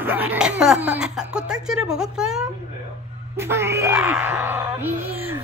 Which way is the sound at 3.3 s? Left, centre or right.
Centre.